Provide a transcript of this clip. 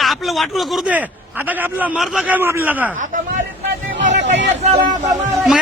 आपलं वाटोळं करू दे. आता काय आपल्याला मारता काय मग आपल्याला आता? आता मारीत नाही ते, मला काही एक झालं आता. मग.